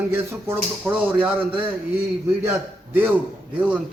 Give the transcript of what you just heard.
ನನಗೆ ಹೆಸರು ಕೊಡೋರು ಯಾರಂದರೆ ಈ ಮೀಡಿಯಾ ದೇವರು ದೇವರು ಅಂತ.